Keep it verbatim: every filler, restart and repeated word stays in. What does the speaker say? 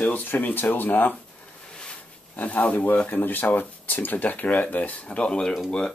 Tools, trimming tools now, and how they work, and just how I simply decorate this. I don't know whether it'll work.